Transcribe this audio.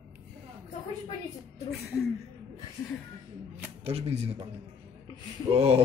Кто хочет понюхать трубку? Тоже бензином пахнет. О.